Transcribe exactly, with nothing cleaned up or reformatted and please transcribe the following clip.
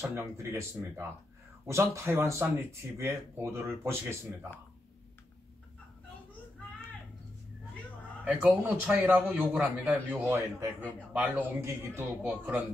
설명드리겠습니다. 우선 타이완 싼리티비의 보도를 보시겠습니다. 거우노 차이라고 욕을 합니다. 류허한테. 그 말로 옮기기도 뭐 그런.